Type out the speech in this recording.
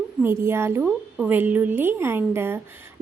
మిరియాలు, వెల్లుల్లి అండ్.